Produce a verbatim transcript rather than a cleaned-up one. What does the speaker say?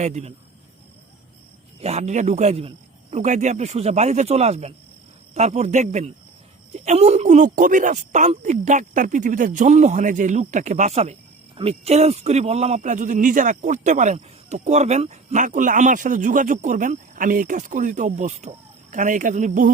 দিবেন, এই হাড্ডিটা ঢুকাই দিবেন। ঢুকাই দিয়ে আপনি সোজা বাড়িতে চলে আসবেন। তারপর দেখবেন যে এমন কোনো কবিরাজ তান্ত্রিক ডাক্তার পৃথিবীতে জন্ম হয় না যে লোকটাকে বাঁচাবে। আমি চ্যালেঞ্জ করি বললাম, আপনারা যদি নিজেরা করতে পারেন তো করবেন, না করলে আমার সাথে যোগাযোগ করবেন। আমি এই কাজ করে দিতে অভ্যস্ত, কারণ এই কাজ আমি বহু।